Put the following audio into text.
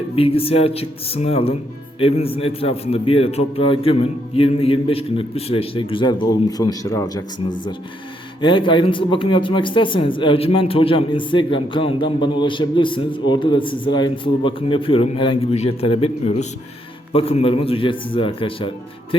Bilgisayar çıktısını alın. Evinizin etrafında bir yere toprağa gömün. 20-25 günlük bir süreçte güzel ve olumlu sonuçları alacaksınızdır. Eğer ki ayrıntılı bakım yaptırmak isterseniz Ercüment Hocam Instagram kanalından bana ulaşabilirsiniz. Orada da sizlere ayrıntılı bakım yapıyorum. Herhangi bir ücret talep etmiyoruz. Bakımlarımız ücretsizdir arkadaşlar.